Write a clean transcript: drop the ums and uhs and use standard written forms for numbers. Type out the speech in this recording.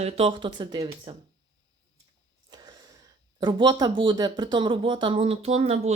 Від того, хто це дивиться. Робота буде, притом робота монотонна буде.